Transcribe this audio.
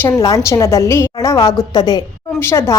ಲಾಂಛನದಲ್ಲಿ ನಿರ್ಮಾಣವಾಗುತ್ತದೆ. ವಂಶ.